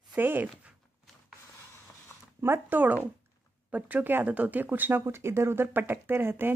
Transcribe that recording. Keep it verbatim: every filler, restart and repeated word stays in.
safe. मत तोड़ो, बच्चों की आदत होती है कुछ ना कुछ इधर उधर पटकते रहते हैं।